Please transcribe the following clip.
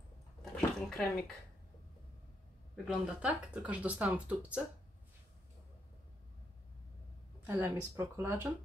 Także ten kremik wygląda tak, tylko że dostałam w tubce. Elemis Pro Collagen.